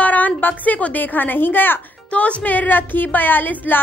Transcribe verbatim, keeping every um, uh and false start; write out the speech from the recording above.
दौरान बक्से को देखा नहीं गया तो उसमें रखी बयालीस लाख।